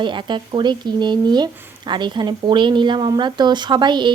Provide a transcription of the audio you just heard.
এক এক করে কিনে নিয়ে আর এখানে পরে নিলাম আমরা। তো সবাই এই।